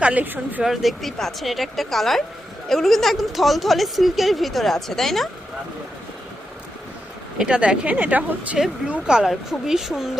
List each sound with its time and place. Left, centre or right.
0.0 s a woman's voice: right
0.6 s a woman's voice: centre
7.3 s speech: centre
9.0 s a woman's voice: centre